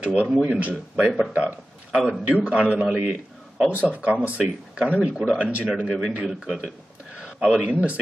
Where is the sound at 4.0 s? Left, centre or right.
Right.